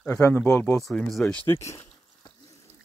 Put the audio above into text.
Efendim bol bol suyumuzu da içtik.